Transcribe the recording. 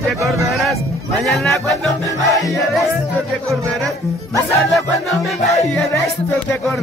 Te acordarás, mañana cuando me vaya de esto te acordarás, pasado cuando me vaya de esto te acordarás.